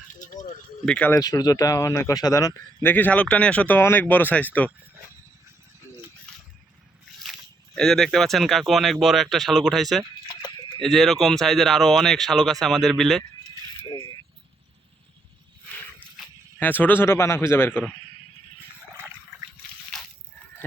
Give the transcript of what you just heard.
বিকালের সূর্যটা অনেক অসাধারণ। দেখি শালুকটা নিয়ে এসো তো, অনেক বড় সাইজ তো। এই যে দেখতে পাচ্ছেন কাকু অনেক বড় একটা শালুক উঠাইছে। এই যে এরকম সাইজের আরো অনেক শালুক আছে আমাদের বিলে। হ্যাঁ, ছোট ছোট পানা খুঁজে বের করো।